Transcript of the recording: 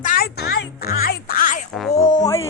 ตายตายตายตายโอ้ย